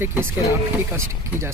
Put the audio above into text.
कि इसके राफ्ट की कास्टिंग की जा।